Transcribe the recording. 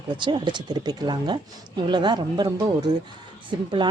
வச்சு அடித்து திருப்பிக்கலாங்க. இவ்வளோ தான். ரொம்ப ரொம்ப ஒரு சிம்பிளான.